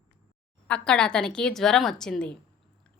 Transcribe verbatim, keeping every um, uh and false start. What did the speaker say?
అక్కడ అతనికి జ్వరం వచ్చింది.